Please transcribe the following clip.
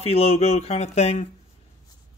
Logo kind of thing.